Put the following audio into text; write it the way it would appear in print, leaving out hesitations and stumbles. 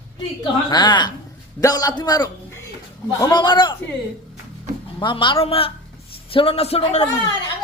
হ্যাঁ দাও, লাথি মারো। ও মা মারো, মা মারো, মা ছেড়ো না, ছেড়ো না।